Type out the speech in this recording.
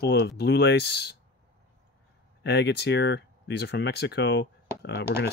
Full of blue lace agates here. These are from Mexico. We're going to